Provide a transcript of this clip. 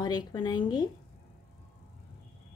और एक बनाएंगे।